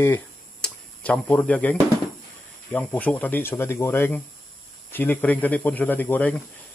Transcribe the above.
Campur dia, geng. Yang pusuk tadi sudah digoreng, cili kering tadi pun sudah digoreng.